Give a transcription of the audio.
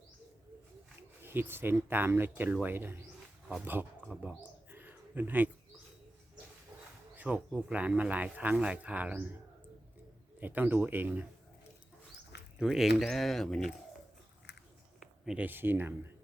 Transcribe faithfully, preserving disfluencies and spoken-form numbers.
คิดเซนตามแล้วจะรวยได้ ขอบอกขอบอก เพิ่นให้ โชคลูกหลานมาหลายครั้งหลายคราแล้วนะ แต่ต้องดูเองนะ ดูเองเด้อวันนี้ ไม่ได้ชี้นำนะ